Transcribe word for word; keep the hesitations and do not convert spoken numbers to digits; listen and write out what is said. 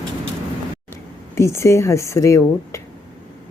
तिचे हसरे ओठ.